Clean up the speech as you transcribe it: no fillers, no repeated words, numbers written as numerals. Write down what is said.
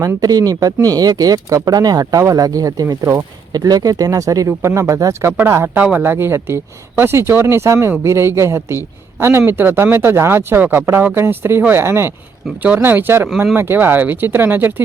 મંત્રીની પત્ની એક એક કપડાને હટાવવા લાગી હતી મિત્રો, એટલે કે તેના શરીર ઉપરના બધા જ કપડાં હટાવવા લાગી હતી. પછી ચોરની સામે ઊભી રહી ગઈ હતી. અને મિત્રો, તમે તો જાણો જ છો, કપડાં વગરની સ્ત્રી હોય અને ચોરના વિચાર મનમાં કેવા આવે, વિચિત્ર નજરથી.